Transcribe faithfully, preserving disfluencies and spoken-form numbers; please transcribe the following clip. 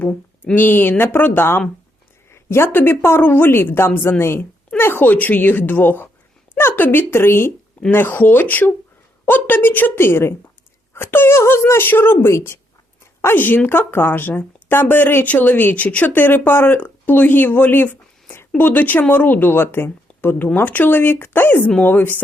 Ні, не продам. Я тобі пару волів дам за неї. Не хочу їх двох. На тобі три. Не хочу. От тобі чотири. Хто його зна, що робить? А жінка каже: "Та бери, чоловіче, чотири пари плугів волів, буду чим орудувати". Подумав чоловік та й змовився.